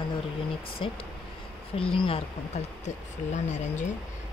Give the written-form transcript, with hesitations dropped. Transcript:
வந்து ஒரு unique set, ஃபில்லிங்காக இருக்கும், கழுத்து ஃபுல்லாக நிறைஞ்சு.